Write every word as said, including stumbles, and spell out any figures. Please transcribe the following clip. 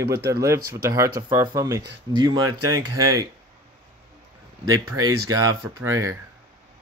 With their lips, but their hearts are far from me. You might think, hey, they praise God for prayer.